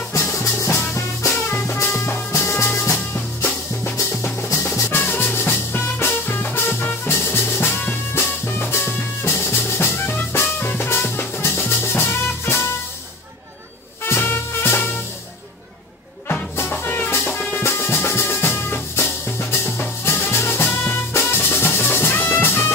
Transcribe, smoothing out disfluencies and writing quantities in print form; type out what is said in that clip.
(no speech)